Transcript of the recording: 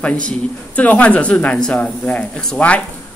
分析，这个患者是男生，对，XY。